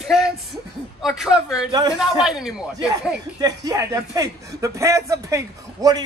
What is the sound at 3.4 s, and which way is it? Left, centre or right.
A man's voice, centre.